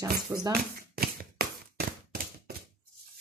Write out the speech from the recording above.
Am spus, da?